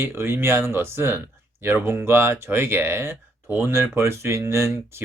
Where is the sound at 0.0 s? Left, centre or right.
Right.